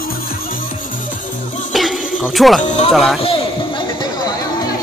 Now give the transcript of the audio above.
搞错了，再来。